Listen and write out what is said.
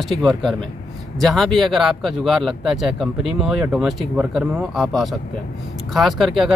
Worker में, जहाँ भी अगर आपका जुगाड़ लगता है, चाहे कंपनी में हो या डोमेस्टिक वर्कर में हो, आप आ सकते हैं। खास करके अगर।